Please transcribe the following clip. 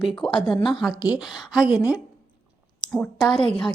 ಬೇಕು ಅದನ್ನು ಹಾಕಿ. ಹಾಗೆಯೇ ಒಟ್ಟಾರೆಯಾಗಿ ಹಾಕಿ.